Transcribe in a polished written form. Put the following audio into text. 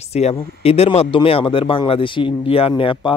এবং এদের মাধ্যমে আমাদের বাংলাদেশি, ইন্ডিয়া, নেপাল।